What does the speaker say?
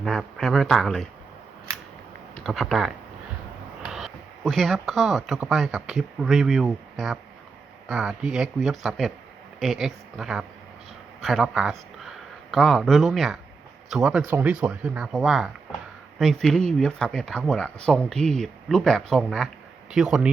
นะครับให้ไม่ต่างกันเลย ก็พับได้ โอเคครับ ก็จบกันไปกับคลิปรีวิวนะครับDX VF 31 AX นะครับ ไคลอสพาส ก็โดยรวมเนี่ย ถือว่าเป็นทรงที่สวยขึ้นนะ เพราะว่า ในซีรีส์ VF 31ทั้งหมดอะทรงที่รูปแบบทรงนะ ที่คนนิ